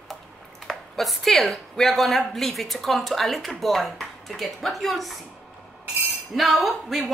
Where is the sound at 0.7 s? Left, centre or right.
Centre.